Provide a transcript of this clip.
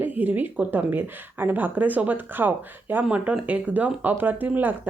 हिरवी कोथिंबीर आणि भाकरेसोबत खाव ह्या मटण एकदम अप्रतिम लागता.